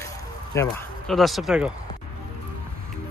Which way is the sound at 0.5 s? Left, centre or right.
Centre.